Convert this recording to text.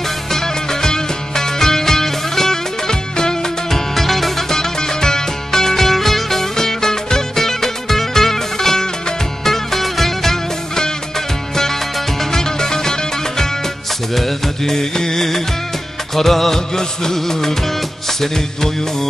Sevemedim kara gözlüm seni doyum.